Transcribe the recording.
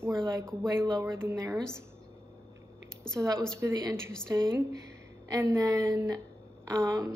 were like way lower than theirs. So that was really interesting. And then